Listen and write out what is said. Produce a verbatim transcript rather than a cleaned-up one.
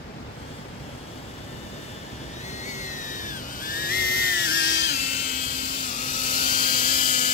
(no speech)